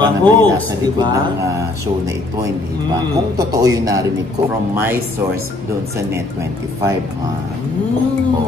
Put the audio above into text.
Naman yung nasa likod ng show na ito, hindi ba? Kung totoo yung narinig ko from my source doon sa Net25, ha?